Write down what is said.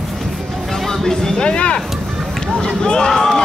Команды «Зенит». Может быть.